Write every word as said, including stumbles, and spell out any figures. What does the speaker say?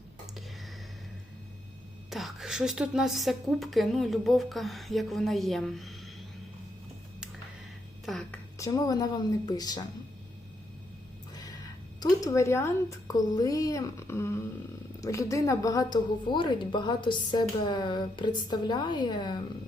Так, щось тут у нас все кубки, ну, любовка, як вона є. Так, чому вона вам не пише? Тут варіант, коли людина багато говорить, багато з себе представляє.